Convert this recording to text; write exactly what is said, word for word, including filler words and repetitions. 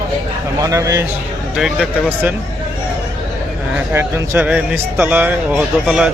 মানে আমি ডেক দেখতে পাচ্ছেন অ্যাডভেঞ্চারে নিচতলায় ও দোতলায়।